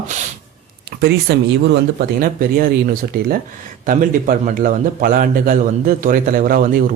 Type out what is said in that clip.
பெரியசாமி இவர் வந்து பார்த்திங்கன்னா பெரியார் யூனிவர்சிட்டியில் தமிழ் டிபார்ட்மெண்ட்டில் வந்து பல ஆண்டுகள் வந்து துறை தலைவராக வந்து இவர்.